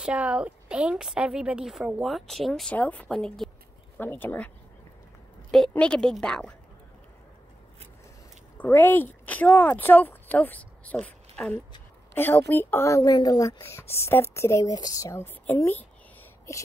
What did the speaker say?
So, thanks everybody for watching. Soph, let me camera. Make a big bow. Great job. Soph. I hope we all learned a lot of stuff today with Soph and me. Make sure